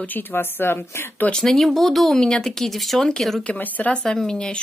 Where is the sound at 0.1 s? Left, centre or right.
Left.